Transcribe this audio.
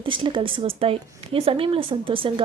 ప్రతిష్టలు కలిసి వస్తాయి. ఈ సమయంలో సంతోషంగా.